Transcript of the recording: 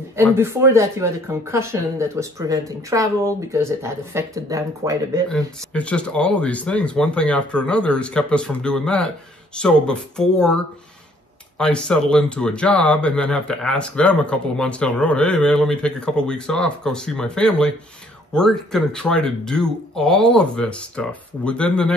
And before that, you had a concussion that was preventing travel because it had affected them quite a bit. It's just all of these things, one thing after another, has kept us from doing that. So before I settle into a job and then have to ask them a couple of months down the road, hey man, let me take a couple of weeks off, go see my family. We're going to try to do all of this stuff within the next